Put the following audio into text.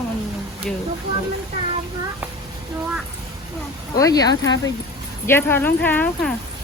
มันเยอะ หนูกลัวมันตายเพราะหนูอะ โอ้ยอย่าเอาเท้าไป อย่าถอดรองเท้าค่ะ